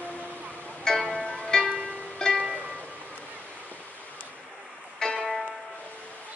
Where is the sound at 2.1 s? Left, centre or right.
Centre.